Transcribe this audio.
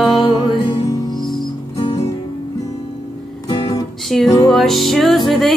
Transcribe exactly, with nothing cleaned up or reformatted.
She wore shoes with a